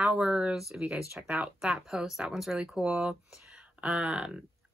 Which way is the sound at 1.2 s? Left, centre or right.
Centre.